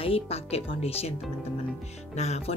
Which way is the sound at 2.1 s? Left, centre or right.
Left.